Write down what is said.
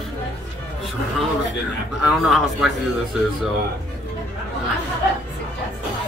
So I don't know how spicy this is, so.